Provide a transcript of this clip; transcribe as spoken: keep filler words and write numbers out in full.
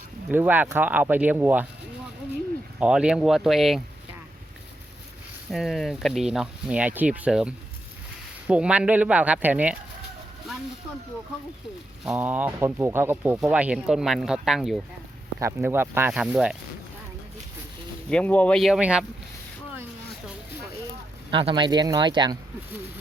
หรือว่าเขาเอาไปเลี้ยงวัว วัวก็มี อ๋อเลี้ยงวัวตัวเอง จ้ะ เออก็ดีเนาะมีอาชีพเสริม ปลูกมันด้วยหรือเปล่าครับ แถวนี้ มันต้นปลูกเขาก็ปลูก อ๋อคนปลูกเขาก็ปลูกเพราะว่าเห็นต้นมันเขาตั้งอยู่ จ้ะ ครับ นึกว่าป้าทำด้วย ป้าไม่ได้ปลูกเอง เลี้ยงวัวไว้เยอะไหมครับ โอ้ยงัวสองตัวเอง อ้าวทำไมเลี้ยงน้อยจัง